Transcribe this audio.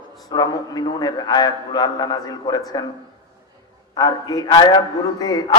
সূরা মুমিনুনের আয়াতগুলো আল্লাহ নাজিল করেছেন। আর এই আয়াতগুলোতে।